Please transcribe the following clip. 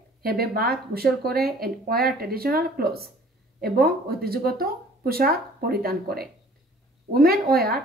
Have a bath, গোসল করে, and wire traditional clothes, এবং ঐতিহ্যগত পোশাক পরিধান করে। Women wear.